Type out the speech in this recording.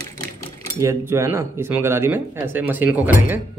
ये जो है ना इसमें गरारी में ऐसे मशीन को करेंगे।